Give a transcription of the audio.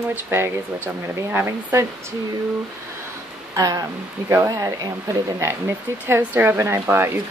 Which bag is which I'm going to be having sent to you. You go ahead and put it in that nifty toaster oven I bought you.